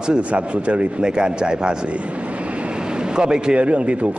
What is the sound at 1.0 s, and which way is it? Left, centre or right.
Speech, right.